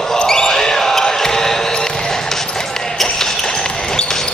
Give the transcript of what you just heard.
Party rockin'.